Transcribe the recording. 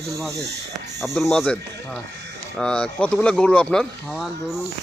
আব্দুল মাজেদ। হ্যাঁ। কতগুলো গরু আপনার? আমার গরু।